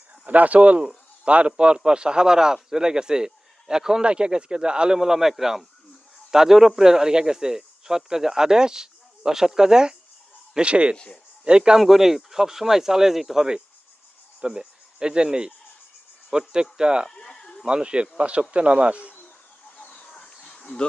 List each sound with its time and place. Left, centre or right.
0.3 s speech: right
4.9 s speech: centre
11.8 s speech: centre
14.4 s cricket: centre
16.3 s speech: centre
17.1 s bleat: centre
17.7 s speech: right
19.7 s chicken: left
20.4 s a sound: left